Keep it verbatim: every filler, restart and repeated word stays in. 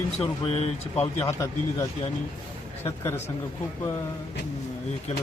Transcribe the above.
तीनशे रुपयाची पावती हातात दिली जाते आणि शेतकऱ्यासंघ खूप अ, हे केलं.